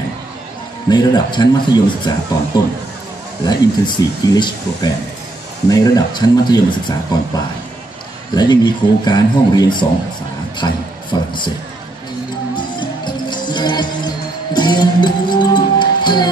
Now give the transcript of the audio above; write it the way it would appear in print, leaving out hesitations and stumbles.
ในระดับชั้นมัธยมศึกษาตอนต้น และ Intensive English Program ในระดับชั้นมัธยมศึกษาตอนปลาย และยังมีโครงการห้องเรียนสองภาษาไทยฝรั่งเศส